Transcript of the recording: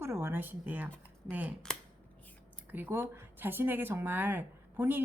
원하신대요. 네. 그리고 자신에게 정말 본인이